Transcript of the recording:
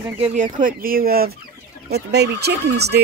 I'm going to give you a quick view of what the baby chickens do.